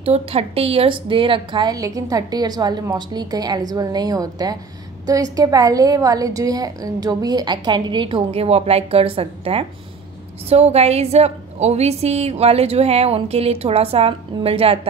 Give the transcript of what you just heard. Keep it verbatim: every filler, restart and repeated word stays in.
तो thirty years they रखा है, लेकिन थर्टी इयर्स वाले मोस्टली कहीं एलिजिबल नहीं होते हैं। तो इसके पहले वाले जो है, जो भी कैंडिडेट होंगे वो अप्लाई कर सकते हैं। So guys, O B C वाले जो हैं उनके लिए थोड़ा सा मिल जाता।